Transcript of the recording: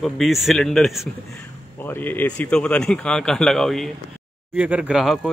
20 cylinder इसमें, और ये एसी तो पता नहीं कहाँ कहाँ लगा हुई है। अभी अगर ग्राहक हो।